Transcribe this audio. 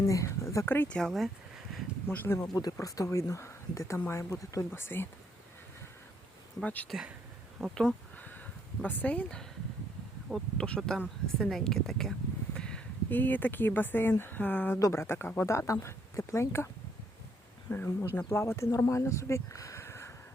Закриті, але, можливо, буде просто видно, де там має бути той басейн. Бачите, ото басейн, от то, що там синеньке таке. І такий басейн, добра така вода там, тепленька. Можна плавати нормально собі.